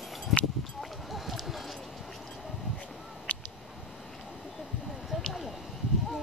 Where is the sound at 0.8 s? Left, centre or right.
Centre.